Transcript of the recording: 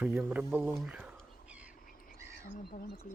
Риболовлю. Напевно.